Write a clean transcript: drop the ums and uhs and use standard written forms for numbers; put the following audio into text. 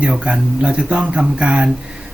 เดียวกัน เราจะต้องทำการ